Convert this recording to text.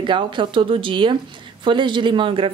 Legal, que é o Todo Dia. Folhas de limão.